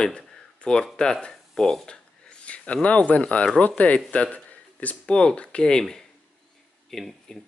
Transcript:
For that bolt. And now when I rotate that, this bolt came in.